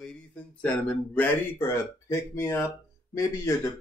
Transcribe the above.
Ladies and gentlemen, ready for a pick-me-up? Maybe you're